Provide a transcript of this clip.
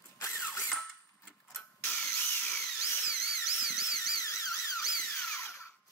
(no speech)